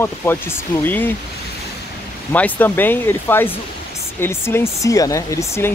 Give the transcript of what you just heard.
Pode te excluir, mas também ele silencia, né? Ele silencia.